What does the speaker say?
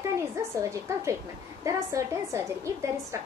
Second is the surgical treatment. There are certain surgery. If there is